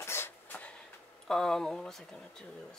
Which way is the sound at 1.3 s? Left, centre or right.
Centre.